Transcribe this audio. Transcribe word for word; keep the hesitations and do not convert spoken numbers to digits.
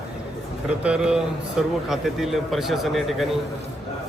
खरं तर सर्व खात्यातील प्रशासन या ठिकाणी.